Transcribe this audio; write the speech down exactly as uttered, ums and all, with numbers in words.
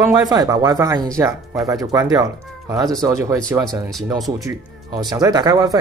关 WiFi，把 WiFi 按一下，WiFi 就关掉了。好，那这时候就会切换成行动数据。好，想再打开 WiFi。